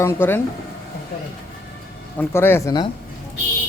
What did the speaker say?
On করেন, on করাই আছে না?